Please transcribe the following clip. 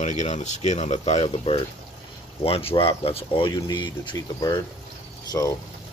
Going to get on the skin on the thigh of the bird. One drop, that's all you need to treat the bird. So.